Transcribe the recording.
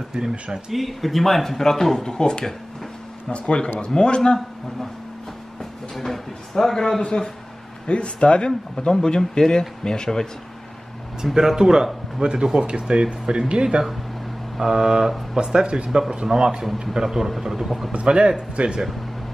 Перемешать. И поднимаем температуру в духовке насколько возможно. Можно, например, 500 градусов. И ставим, а потом будем перемешивать. Температура в этой духовке стоит в фаренгейтах. Поставьте у себя просто на максимум температуру, которую духовка позволяет, в Цельсиях.